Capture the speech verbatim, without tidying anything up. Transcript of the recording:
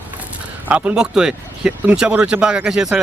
आपण बघतोय हे तुमच्या बरोबरच्या बागा कशा आहेत सगळ्या.